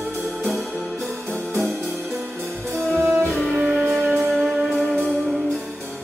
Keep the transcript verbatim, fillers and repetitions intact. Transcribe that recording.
(no speech)